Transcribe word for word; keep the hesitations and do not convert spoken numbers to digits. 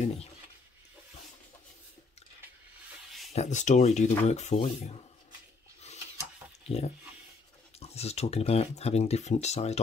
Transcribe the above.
Let the story do the work for you. Yeah. This is talking about having different sized